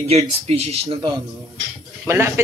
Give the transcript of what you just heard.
Endangered species na to, no? Malapit.